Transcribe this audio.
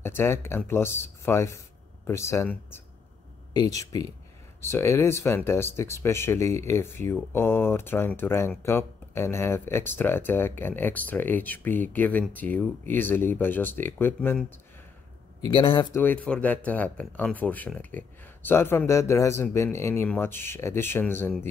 attack and plus 5% HP. So it is fantastic, especially if you are trying to rank up and have extra attack and extra HP given to you easily by just the equipment. You're gonna have to wait for that to happen, unfortunately. Aside from that, there hasn't been any much additions in